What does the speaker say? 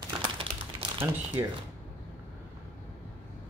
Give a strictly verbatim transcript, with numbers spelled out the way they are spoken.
And here.